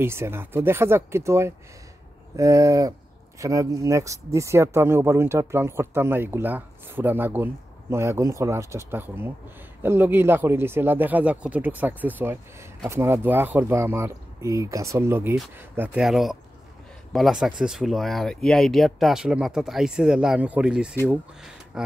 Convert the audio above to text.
অইছে না। তো দেখা যাক কিতা অয়। এখানে নেক্সট this ইয়ার তো আমি over winter plant করতাম না, এগুলা পুরানা গুন নয়া গুন করার চেষ্টা করমু। এর লগে ইলা করি লিছি, এলা দেখা যাক কতটুক সাকসেস হয়। আপনারা দোয়া করবা আমার ই গাছর লগি, যাতে আরও ভালা সাকসেসফুল হয়। আর ই আইডিয়াটা আসলে মাথাত আইছে যেলা আমি করি লিছিও।